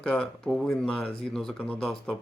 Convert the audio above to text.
Повинна згідно законодавства.